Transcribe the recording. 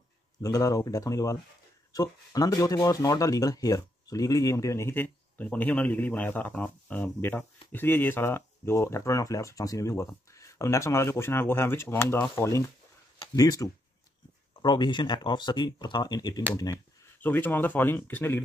गंगाधर राव की डेथ होने के बाद। So Anant Jyothi was not the legal heir, so legally ये उनके नहीं थे, तो इनको नहीं उन्होंने लीगली बनाया था अपना बेटा, इसलिए ये सारा जो doctrine of lapse Jhansi में भी हुआ था। अब नेक्स्ट हमारा जो क्वेश्चन है वो है which among the following leads to Prohibition Act of Sati Pratha in 1829। So which among the following किसने लीड